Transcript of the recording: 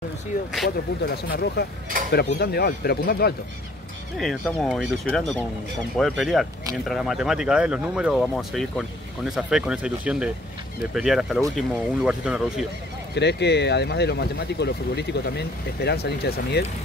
Reducido, 4 puntos de la zona roja, pero apuntando alto. Sí, nos estamos ilusionando con poder pelear. Mientras la matemática de los números, vamos a seguir con esa fe, con esa ilusión de pelear hasta lo último un lugarcito en el reducido. ¿Crees que además de lo matemático, lo futbolístico también esperanza al hincha de San Miguel?